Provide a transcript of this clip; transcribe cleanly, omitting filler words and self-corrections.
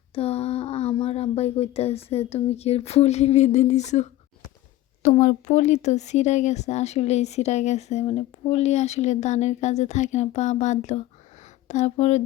তো আমার আব্বাই কইতাছে, তুমি কি পলি বেঁধে নিছো? তোমার পলি তো ছিঁড়া গেছে। আসলেই ছিঁড়া গেছে, মানে পলি আসলে ধানের কাজে থাকে না, পা বাঁধলো। তারপরে।